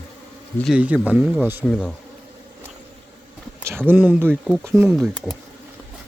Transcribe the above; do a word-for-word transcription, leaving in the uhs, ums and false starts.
이게 이게 맞는 것 같습니다. 작은 놈도 있고 큰 놈도 있고.